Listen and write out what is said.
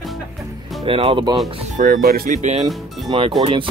And all the bunks for everybody to sleep in. This is my accordion.